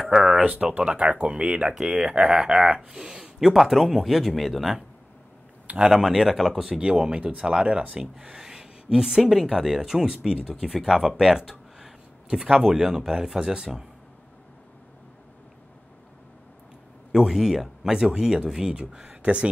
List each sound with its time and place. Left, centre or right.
0.0 s speech: centre
2.9 s speech: centre
5.8 s speech: centre
6.8 s speech: centre
17.1 s speech: centre; by 19.5 s right